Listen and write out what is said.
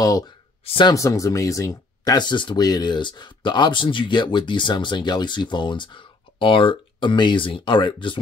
Well, Samsung's amazing. That's just the way it is. The options you get with these Samsung Galaxy phones are amazing. All right, just